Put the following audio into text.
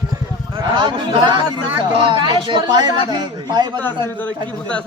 পায়ে বাঁধি, পায়ে বাঁধি।